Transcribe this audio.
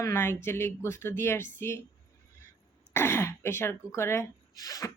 না, একজালি গোস্ত দিয়ে আসছি প্রেশার কুকারে।